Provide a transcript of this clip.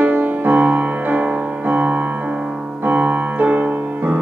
(no speech)